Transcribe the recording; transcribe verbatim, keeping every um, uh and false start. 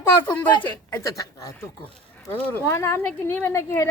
পছন্দ হয়েছে। আচ্ছা আচ্ছা, তো কো- ওহন আপনি কি নিবেন নাকি?